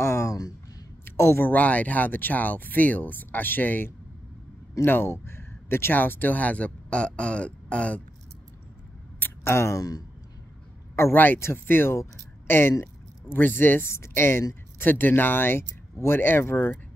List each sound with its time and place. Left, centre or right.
0.0 s a sound: left
1.0 s speech: left
1.5 s speech: left
9.4 s speech: left
11.0 s speech: left